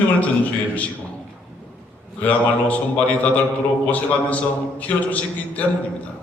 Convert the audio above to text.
을 전수해 주시고 그야말로 손발이 다닳도록 고생하면서 키워주셨기 때문입니다.